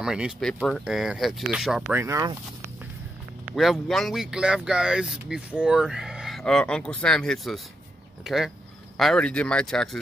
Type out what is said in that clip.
My newspaper and head to the shop right now. We have 1 week left, guys, before Uncle Sam hits us. Okay? I already did my taxes.